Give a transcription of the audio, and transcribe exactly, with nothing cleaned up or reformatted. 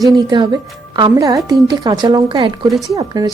নিতে হবে। আমরা তিনটে কাঁচা লঙ্কা অ্যাড করেছি, আপনারা।